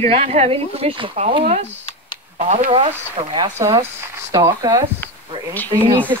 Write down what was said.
Do not have any permission to follow us, bother us, harass us, stalk us, or anything else.